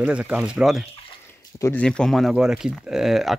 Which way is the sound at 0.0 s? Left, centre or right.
Right.